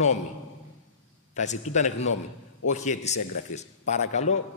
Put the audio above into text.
Γνώμη. Θα ζητούνταν γνώμη, όχι αίτηση έγγραφης. Παρακαλώ.